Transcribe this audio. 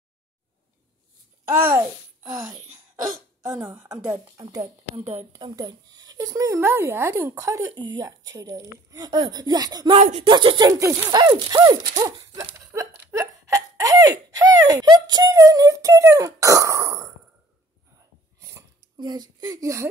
Alright. Oh no, I'm dead, I'm dead, I'm dead, I'm dead. It's me, Mario. I didn't cut it yet today. Yes, Mario, that's the same thing. Hey, hey, hey, hey, he's cheating, he's cheating. Yes, yes.